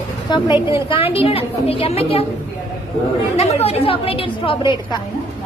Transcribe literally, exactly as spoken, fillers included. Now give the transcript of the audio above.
Chocolate നിനക്ക് ആന്റീനോട് അമ്മയ്ക്കോ? നമുക്ക് ഒരു ചോക്ലേറ്റ്, ഒരു സ്ട്രോബെറി എടുക്കാം.